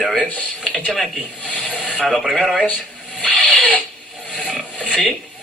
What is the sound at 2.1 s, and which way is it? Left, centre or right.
Speech, centre.